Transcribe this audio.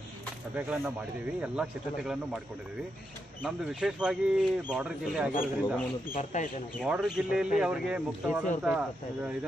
ಸಭೆಗಳನ್ನು ಮಾಡಿದ್ದೀವಿ, ಎಲ್ಲ ಸಿದ್ಧತೆಗಳನ್ನು ಮಾಡಿಕೊಂಡಿದ್ದೀವಿ. ನಮ್ಮದು ವಿಶೇಷವಾಗಿ ಬಾರ್ಡರ್ ಜಿಲ್ಲೆ ಆಗಿರೋದ್ರಿಂದ ಬಾರ್ಡರ್ ಜಿಲ್ಲೆಯಲ್ಲಿ ಅವರಿಗೆ ಮುಕ್ತವಾದಂಥ.